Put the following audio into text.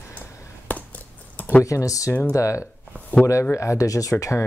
We can assume that whatever addDigits